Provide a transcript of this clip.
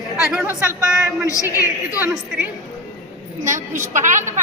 ಅದು ನೋಡಿ ಸ್ವಲ್ಪ ಮನ್ಸಿಗೆ ಇದು ಅನ್ನಿಸ್ತೀರಿ. ನಾ ಖುಷಿ ಭಾಳ ಅಂದ್ರೆ.